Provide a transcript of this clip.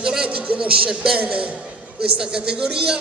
Fiorati conosce bene questa categoria.